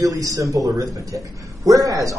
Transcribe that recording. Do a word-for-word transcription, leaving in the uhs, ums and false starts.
Really simple arithmetic. Whereas